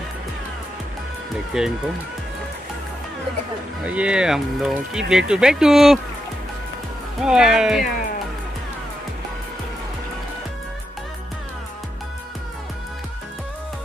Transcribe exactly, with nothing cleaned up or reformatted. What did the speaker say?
देखिए इनको। और ये हम लोगों की बेटू बेटू। हाय।